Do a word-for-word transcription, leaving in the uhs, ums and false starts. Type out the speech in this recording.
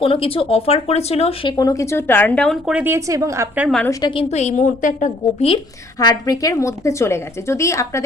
কোনো কিছু অফার করেছিল, সে কোনো কিছু টার্ন ডাউন করে দিয়েছে এবং আপনার মানুষটা কিন্তু এই মুহূর্তে একটা গভীর হার্টব্রেকের মধ্যে চলে গেছে। যদি আপনাদের।